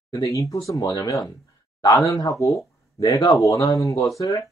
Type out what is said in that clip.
근데 input은 뭐냐면 나는 하고 내가 원하는 것을.